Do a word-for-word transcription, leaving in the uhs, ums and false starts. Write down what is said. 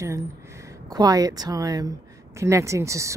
Quiet time, connecting to